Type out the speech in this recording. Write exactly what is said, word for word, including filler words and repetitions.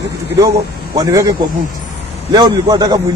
Kitu kidogo waniweke kwa buti. Leo nilikuwa nataka.